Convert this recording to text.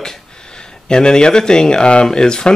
And then the other thing is from